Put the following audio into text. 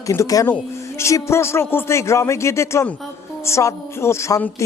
কিন্তু কেন? সেই প্রশ্ন খুঁজতেই গ্রামে গিয়ে দেখলাম শ্রাদ্ধ শান্তি।